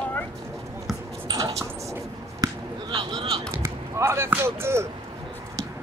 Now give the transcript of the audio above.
Let it out, let it out. Oh, that felt good.